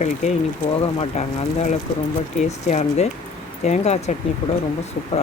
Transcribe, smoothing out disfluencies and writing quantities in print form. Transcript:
ஹோட்டலுக்கே இனி போக மாட்டாங்க. அந்த அளவுக்கு ரொம்ப டேஸ்டியாக இருந்து தேங்காய் சட்னி கூட ரொம்ப சூப்பராக.